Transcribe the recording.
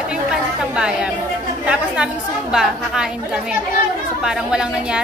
Ito yung pansit ng bayan. Tapos naming Zumba, kakain kami. So parang walang nangyari.